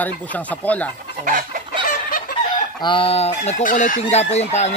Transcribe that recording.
Rin po siyang sapola. So, nagkukulay pingga po yung paa niya.